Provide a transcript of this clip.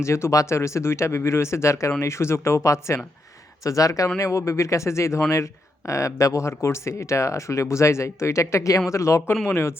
যেহেতু বাচ্চা রয়েছে, দুইটা বেবি রয়েছে, যার কারণে এই সুযোগটাও পাচ্ছে না। তো যার কারণে ও বেবির কাছে যে এই ধরনের ব্যবহার করছে, এটা আসলে বোঝাই যায়। তো এটা একটা কিয়ামতের লক্ষণ মনে হচ্ছে।